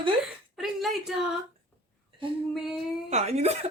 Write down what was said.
Ring ലൈറ്റാ? ഉമ്മേ. ആ, ഇത്.